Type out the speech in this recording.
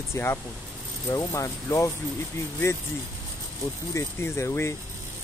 Wetin happen? When woman love you, e be ready for do the things dem wey.